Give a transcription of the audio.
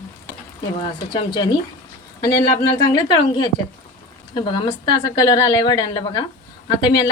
हे बघा, असं चमच्यानी आणि यांना आपल्याला चांगले तळून घ्यायच्यात. हे बघा, मस्त असा कलर आलाय वड्यांना बघा. आता मी यांना.